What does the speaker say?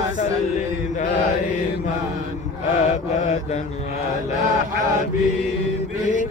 وسلم دائما أبدا على حبيبك.